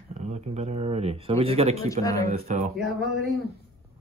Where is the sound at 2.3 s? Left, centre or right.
Centre.